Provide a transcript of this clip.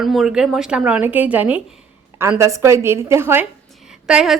মুরগের মশলা আমরা অনেকেই জানি আন্দাজ করে দিয়ে দিতে হয়, তাই।